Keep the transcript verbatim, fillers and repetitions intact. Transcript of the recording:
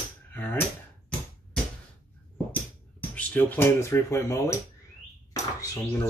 All right. We're still playing the three-point MOLLE. So I'm gonna